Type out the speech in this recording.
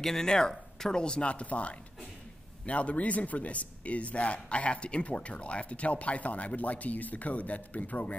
Get an error. Turtle's not defined. Now, the reason for this is that I have to import turtle. I have to tell Python I would like to use the code that's been programmed.